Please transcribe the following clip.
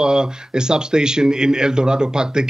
a substation in Eldorado Park. The